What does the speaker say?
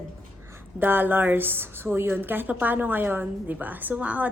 So, yun. Kahit pa paano ngayon, di ba? Sumahod.